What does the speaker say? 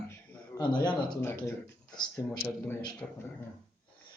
A na Jana tu na tej, z tym òszedł do mieszka pan. Tak.